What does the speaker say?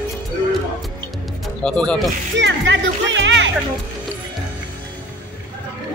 Sa tho, sa tho.